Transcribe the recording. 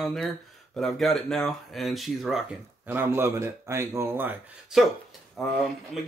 On there, but I've got it now, and she's rocking, and I'm loving it. I ain't gonna lie. So I'm gonna